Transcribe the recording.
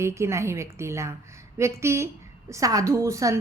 की नाही व्यक्तीला, व्यक्ती साधू संत.